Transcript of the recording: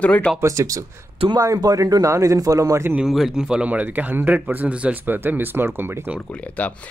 ನೋಡಿ, toppers tips ತುಂಬ important. ನಾನು ಇದನ್ನು ಫಾಲೋ ಮಾಡ್ತೀನಿ, ನಿಮಗೂ ಹೇಳ್ತೀನಿ ಫಾಲೋ ಮಾಡೋದಕ್ಕೆ. 100% ರಿಸಲ್ಟ್ಸ್ ಬರುತ್ತೆ, ಮಿಸ್ ಮಾಡ್ಕೊಬೇಡಿ, ನೋಡ್ಕೊಳ್ಳಿ ಆಯಿತಾ.